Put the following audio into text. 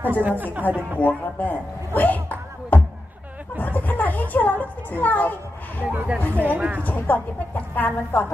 ท่านจะทำสิงห์ไพรเป็นผัวครับแม่ เฮ้ย มันจะขนาดนี้เชียวเหรอลูกสิงห์ไพร ถ้าอย่างนั้นอยู่เฉยๆก่อนเดี๋ยวไปจัดการมันก่อน